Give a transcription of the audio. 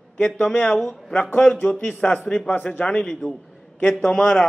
કે તમે આવું પ્રખર જ્યોતિષ શાસ્ત્રી પાસે જાણી લીધું કે તમારા